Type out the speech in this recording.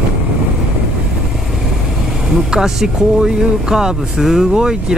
昔こういうカーブすごい嫌